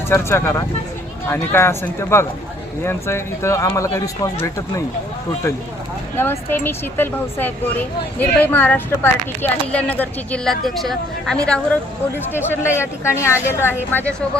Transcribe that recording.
चर्चा करा आणि काय असेल ते बघा. यांचं इथं आम्हाला काही रिस्पॉन्स भेटत नाही टोटली. नमस्ते, मी शीतल भाऊसाहेब गोरे, निर्भय महाराष्ट्र पार्टीची अहिल्यानगरची जिल्हाध्यक्ष. आम्ही राहुरी पोलीस स्टेशनला या ठिकाणी आलेलो आहे. माझ्यासोबत.